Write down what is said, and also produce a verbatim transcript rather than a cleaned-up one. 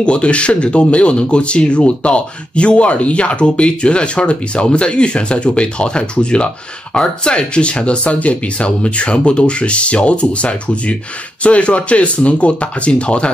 国队甚至都没有能够进入到 U 二零亚洲杯决赛圈的比赛，我们在预选赛就被淘汰出局了。而在之前的三届比赛，我们全部都是小组赛出局。所以说这次能够打进淘汰。